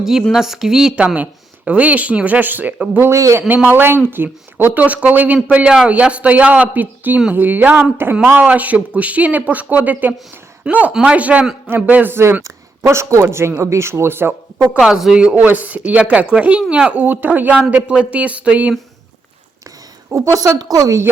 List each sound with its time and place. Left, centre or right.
0.0 s a woman's voice: centre
0.9 s speech: centre
2.7 s speech: centre
3.0 s a woman's voice: right
3.7 s speech: right
14.8 s a woman's voice: centre
15.2 s speech: centre
20.1 s a woman's voice: right